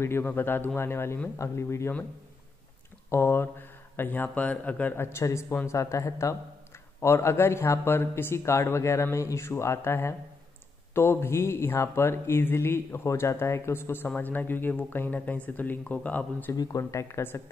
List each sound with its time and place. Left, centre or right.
0.0 s speech: left
3.1 s speech: left
4.9 s speech: left
14.0 s speech: left
16.5 s speech: left
17.1 s speech: left